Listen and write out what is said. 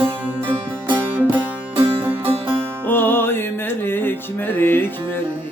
Oy merik merik merik.